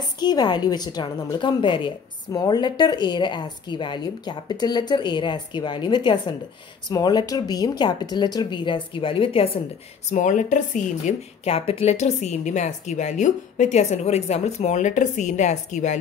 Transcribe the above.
ASCII value വെച്ചിട്ടാണ് നമ്മൾ compare ചെയ്യുക. സ്മോൾ ലെറ്റർ എയുടെ ആസ്കി വാല്യൂം ക്യാപിറ്റൽ ലെറ്റർ എയുടെ ആസ്കി വാല്യൂം വ്യത്യാസമുണ്ട്. സ്മോൾ ലെറ്റർ ബിയും ക്യാപിറ്റൽ ലെറ്റർ ബിയുടെ ആസ്കി വാല്യൂ വ്യത്യാസമുണ്ട്. Small letter സിന്റെയും capital letter സിന്റെയും ASCII value വ്യത്യാസമുണ്ട്. For example, small letter സിന്റെ ആസ്കി വാല്യൂ.